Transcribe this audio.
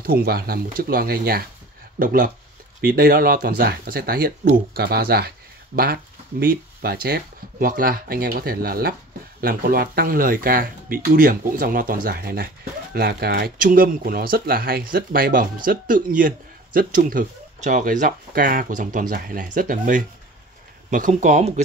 Thùng vào làm một chiếc loa nghe nhạc độc lập. Vì đây là loa toàn giải, nó sẽ tái hiện đủ cả ba giải bass, mid và treble, hoặc là anh em có thể là lắp làm con loa tăng lời ca. Vì ưu điểm cũng dòng loa toàn giải này này là cái trung âm của nó rất là hay, rất bay bổng, rất tự nhiên, rất trung thực cho cái giọng ca của dòng toàn giải này, rất là mê. Mà không có một cái.